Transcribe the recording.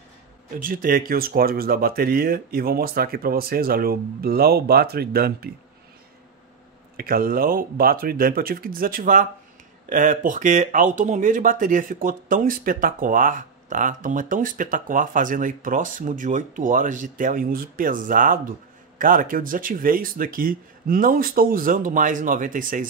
Eu digitei aqui os códigos da bateria e vou mostrar aqui para vocês, olha, o Low Battery Dump. Aqui, ó, Low Battery Dump, eu tive que desativar, porque a autonomia de bateria ficou tão espetacular, tá? Tão espetacular, fazendo aí próximo de 8 horas de tela em uso pesado, cara, que eu desativei isso daqui, não estou usando mais em 96.